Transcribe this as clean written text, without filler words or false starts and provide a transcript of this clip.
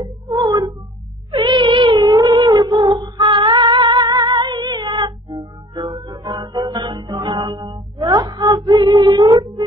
في محايا يا حبيبي.